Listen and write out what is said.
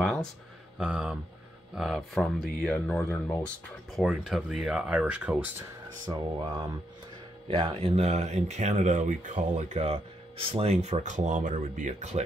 Miles from the northernmost point of the Irish coast. So yeah, in Canada we call like a slang for a kilometer would be a klick.